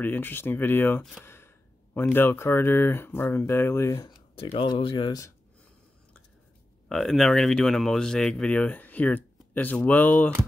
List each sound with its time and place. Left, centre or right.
0.0 s speech: centre
1.2 s a sound: centre
2.0 s speech: centre
6.9 s speech: centre